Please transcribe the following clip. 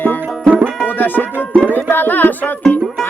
উদাসী দুপুর বেলা সখী।